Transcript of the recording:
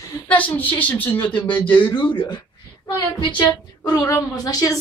Naszym dzisiejszym przedmiotem będzie rura. No jak wiecie, rurą można się